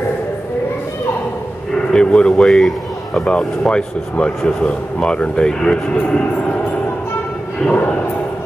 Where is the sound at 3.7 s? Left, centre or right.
Centre.